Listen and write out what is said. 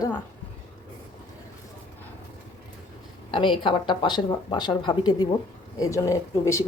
আমি এই খাবারটা পাশের বাসার ভাবিকে দিব, এই জন্য একটু বেশি।